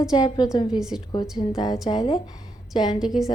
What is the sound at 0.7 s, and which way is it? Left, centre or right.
Speech, centre.